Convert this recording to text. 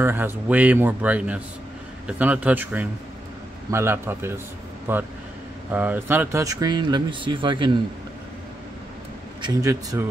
Has way more brightness. It's not a touchscreen. My laptop is, but it's not a touchscreen. Let me see if I can change it to.